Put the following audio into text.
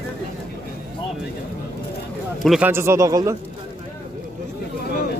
Buni qancha savdo qildi?